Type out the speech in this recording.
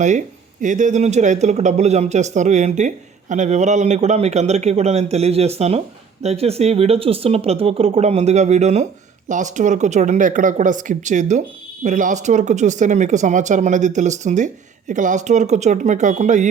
ఏ తేదీ నుంచి రైతులకు డబ్బులు జమ చేస్తారు ఏంటి అనే వివరాలన్నీ కూడా మీకు అందరికీ కూడా నేను తెలియజేస్తాను. దయచేసి వీడియో చూస్తున్న ప్రతి ఒక్కరు కూడా ముందుగా వీడియోను లాస్ట్ వరకు చూడండి, ఎక్కడా కూడా స్కిప్ చేయొద్దు. మీరు లాస్ట్ వరకు చూస్తేనే మీకు సమాచారం అనేది తెలుస్తుంది. ఇక లాస్ట్ వరకు చూడటమే కాకుండా ఈ